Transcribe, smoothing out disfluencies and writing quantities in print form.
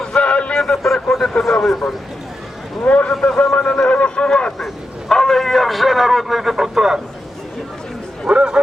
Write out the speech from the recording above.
Взагалі не приходити на вибори. Можете за мене не голосувати, але я вже народний депутат. В